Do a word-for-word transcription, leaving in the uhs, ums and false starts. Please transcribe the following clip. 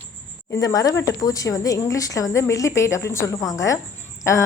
இந்த மரவட்டை பூச்சி வந்து இங்கிலீஷில் வந்து மில்லிபேட் அப்படின்னு சொல்லுவாங்க.